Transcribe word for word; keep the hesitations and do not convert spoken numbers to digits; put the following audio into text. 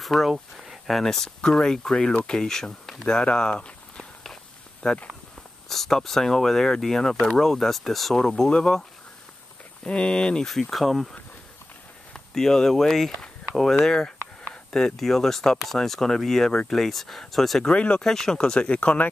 Road, and it's great, great location. That uh, that stop sign over there at the end of the road, that's DeSoto Boulevard. And if you come the other way over there, the, the other stop sign is gonna be Everglades. So it's a great location 'cause it, it connects.